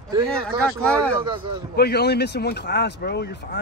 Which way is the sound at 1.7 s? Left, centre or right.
Left.